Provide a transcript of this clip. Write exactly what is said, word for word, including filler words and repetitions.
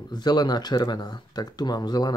Zelená, červená. Tak tu mám zelená.